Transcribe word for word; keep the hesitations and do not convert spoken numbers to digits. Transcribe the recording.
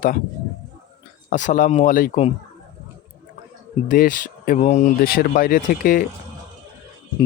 আসসালামু আলাইকুম। দেশ এবং দেশের বাইরে থেকে।